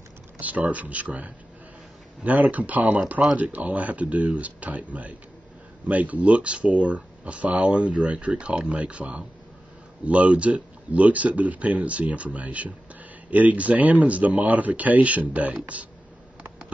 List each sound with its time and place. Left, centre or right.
0.4 s speech: right